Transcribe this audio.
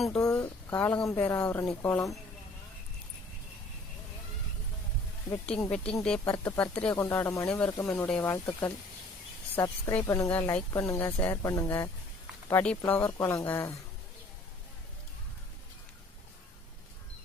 To காலங்கம் Peravurani கோலம். Wedding day, birthday கொண்டாடும் அனைவருக்கும் என்னுடைய வாழ்த்துக்கள். சப்ஸ்கிரைப் பண்ணுங்கள், லைக் பண்ணுங்கள், ஷேர் பண்ணுங்கள். படி ஃப்ளவர் கோலங்க.